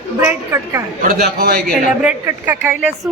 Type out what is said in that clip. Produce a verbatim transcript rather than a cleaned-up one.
Bread કટકા. અડધા ખવાઈ ગયા. પેલા બ્રેડ કટકા ખાઈ લેશું.